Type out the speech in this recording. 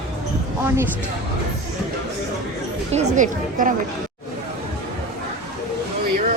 Honest. Please wait, करा wait.